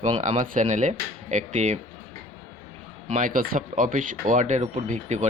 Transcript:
এবং আমার চ্যানেলে একটি মাইক্রোসফট অফিস ওয়ার্ডের উপর ভিত্তি করে।